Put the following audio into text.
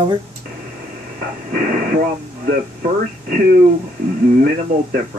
Over. From the first two minimal difference.